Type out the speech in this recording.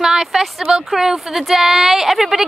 My festival crew for the day. Everybody.